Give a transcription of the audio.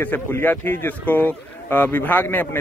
से पुलिया थी जिसको विभाग ने अपने।